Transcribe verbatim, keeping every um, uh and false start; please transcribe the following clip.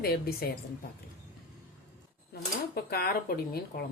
இதை எப்படி செய்யறதுன்னு பார்க்கலாம். நம்ம இப்போ காரப்பொடி மீன் குழம்பு.